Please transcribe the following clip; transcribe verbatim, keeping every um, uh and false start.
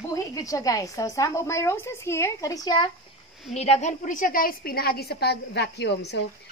Buhi gyud siya, guys. So some of my roses here, kani siya, nidaghan po rin siya, guys, pinaagi sa pag-vacuum. So